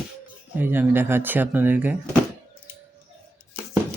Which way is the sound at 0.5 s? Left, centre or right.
Centre.